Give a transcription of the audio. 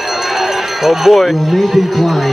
Oh boy. Will Nathan Klein.